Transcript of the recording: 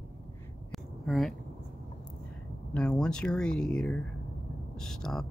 Alright, now once your radiator stops.